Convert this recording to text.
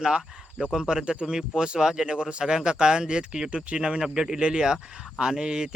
ना लोकांपर्यंत तुम्ही पोचवा, जेणेकरून सगळ्यांका कळान देत की यूट्यूबची नवीन अपडेट इलेली आहे आणि.